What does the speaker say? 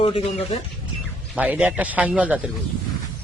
গরুটি কোন জাতের? ভাই, এটা একটা শাহিওয়াল জাতের গরু।